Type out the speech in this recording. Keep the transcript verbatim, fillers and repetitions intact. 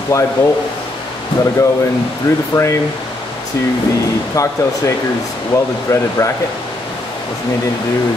Supplied bolt that'll go in through the frame to the cocktail shaker's welded threaded bracket. What you need to do is